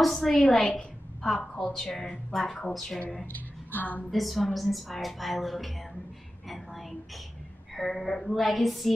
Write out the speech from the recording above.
Mostly like pop culture, black culture. This one was inspired by Lil' Kim and like her legacy.